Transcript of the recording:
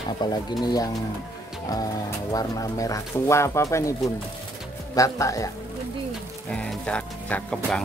Apalagi ini yang warna merah tua apa ini Bun? Batak ya? Cakep banget.